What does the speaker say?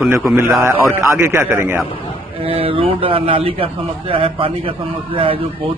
सुनने को मिल रहा है और आगे क्या करेंगे आप? रोड नाली का समस्या है, पानी का समस्या है जो बहुत।